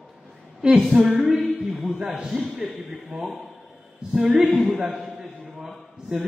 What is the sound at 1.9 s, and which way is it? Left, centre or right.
Speech, centre.